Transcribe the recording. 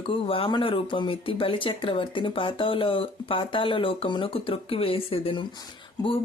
Vamana రూపమెత్తి బలిచక్రవర్తిని పాతాళలోకమునకు త్రొక్కివేసెదను.